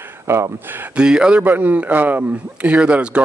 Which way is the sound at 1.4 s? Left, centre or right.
Right.